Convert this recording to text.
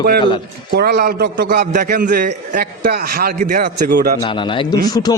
কড়া লাল টকটকা। দেখেন যে একটা হাড় কি দেখা যাচ্ছে গরুটার? না না না, একদম সুঠম।